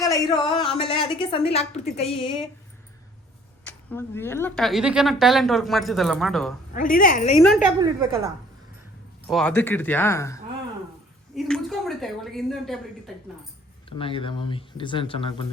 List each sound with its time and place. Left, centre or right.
0.0 s a woman's voice: centre
3.6 s a woman's voice: centre
6.7 s a woman's voice: left
7.4 s a woman's voice: centre
7.8 s a woman's voice: centre
9.2 s a woman's voice: centre
13.9 s a woman's voice: centre